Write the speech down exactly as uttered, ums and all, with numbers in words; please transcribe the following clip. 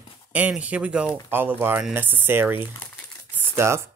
And here we go, all of our necessary stuff.